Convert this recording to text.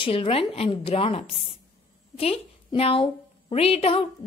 Children and grown-ups. Okay, now read out.